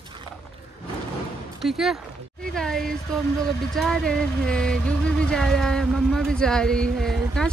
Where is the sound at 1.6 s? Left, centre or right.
Centre.